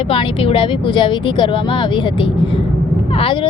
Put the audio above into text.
પાણી પીવડાવી પૂજાવિધિ કરવામાં આવી હતી. આજરોજ.